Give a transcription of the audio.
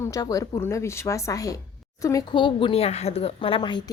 तुमच्यावर पूर्ण विश्वास आहे. तुम्ही खूप गुणी आहात ग, मला माहिती.